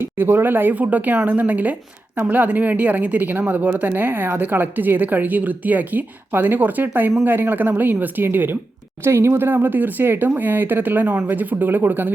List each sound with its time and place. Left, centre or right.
0.0 s a woman's voice: right